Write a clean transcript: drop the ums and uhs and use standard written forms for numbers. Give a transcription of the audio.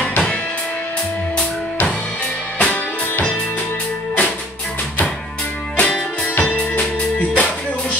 И так.